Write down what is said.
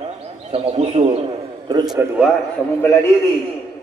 Samo busur. Terus kedua, samo bela diri.